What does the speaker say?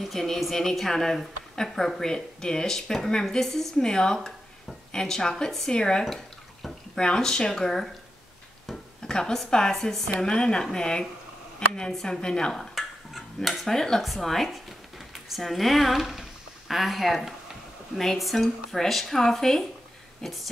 You can use any kind of appropriate dish, but remember, this is milk and chocolate syrup, brown sugar, a couple of spices, cinnamon and nutmeg, and then some vanilla. And that's what it looks like. So now I have made some fresh coffee. It's